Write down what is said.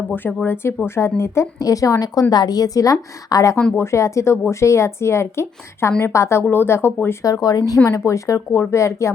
বসে পড়েছি প্রসাদ নিতে। এসে অনেকক্ষণ দাঁড়িয়েছিলাম, আর এখন বসে আছি তো বসেই আছি আর কি। সামনের পাতাগুলোও দেখো পরিষ্কার করেনি, মানে পরিষ্কার করবে আর কি।